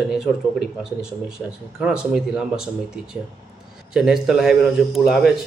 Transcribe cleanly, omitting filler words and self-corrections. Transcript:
નેસોડ ચોકડી પાસેની સમસ્યા છે, ઘણા સમયથી, લાંબા સમયથી છે. જે નેશનલ હાઈવેનો જે પુલ આવે છે.